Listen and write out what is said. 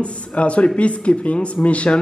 Sorry, peacekeeping mission.